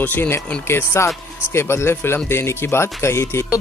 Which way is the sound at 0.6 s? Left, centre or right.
Left.